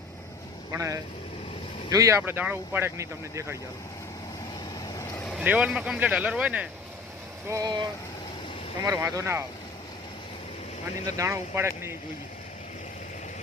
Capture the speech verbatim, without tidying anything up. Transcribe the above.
પણ જોઈએ આપણે દાણો ઉપાડે કે નહીં, તમને દેખાડી. ચાલો, લેવલમાં કમ્પ્લીટ હલર હોય ને તો તમારો વાંધો ના આવે. આની અંદર દાણો ઉપાડે કે નહીં એ જોઈએ.